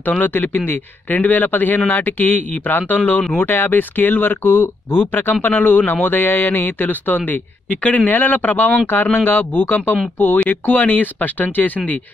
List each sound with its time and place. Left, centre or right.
0.0 s speech: left